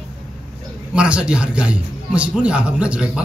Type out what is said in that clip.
Merasa dihargai. Meskipun ya alhamdulillah jelek banget.